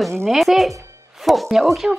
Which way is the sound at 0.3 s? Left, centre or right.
Centre.